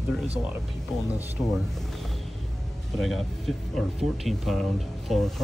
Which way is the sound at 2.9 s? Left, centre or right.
Centre.